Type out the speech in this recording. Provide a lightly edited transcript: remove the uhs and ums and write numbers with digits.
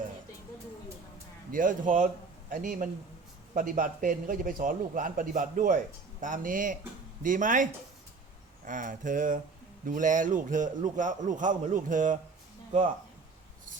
ตัวเองก็ดูอยู่ห่างๆ เดี๋ยวพออันนี้มันปฏิบัติเป็นก็จะไปสอนลูกหลานปฏิบัติด้วย ตามนี้ดีไหม เธอดูแลลูกเธอลูกแล้วลูกเขาเหมือนลูกเธอ ก็